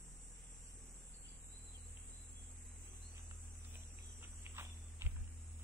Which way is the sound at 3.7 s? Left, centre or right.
Right.